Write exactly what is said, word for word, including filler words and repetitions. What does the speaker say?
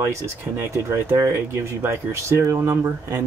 Device is connected right there. It gives you back your serial number, and